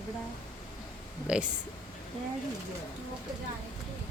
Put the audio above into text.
Guys.